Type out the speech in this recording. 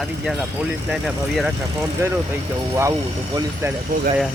આવી ગયા હતા પોલીસ લાઈને. ભવ્યરાજને ફોન કર્યો તો કે હું આવું, તો પોલીસ લાઈને ભોગ આયા.